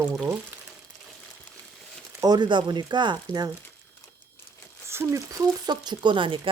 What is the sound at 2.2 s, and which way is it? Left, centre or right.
Speech, right.